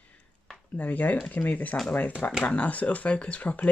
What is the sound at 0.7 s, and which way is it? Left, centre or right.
Speech, left.